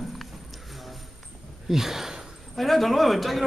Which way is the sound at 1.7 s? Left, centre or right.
Centre.